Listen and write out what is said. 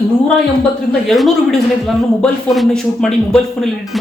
180ರಿಂದ 200 videos ನಾನು mobile ಫೋನನ್ನೇ shoot ಮಾಡಿ, mobile ಫೋನಲ್ಲಿ ಎಡಿಟ್.